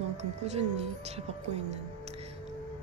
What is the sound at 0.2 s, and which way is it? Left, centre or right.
Speech, right.